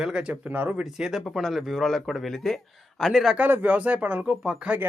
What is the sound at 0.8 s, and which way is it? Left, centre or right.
A man's voice, centre.